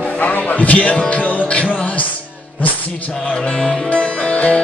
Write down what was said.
If you ever go across the sea, darling.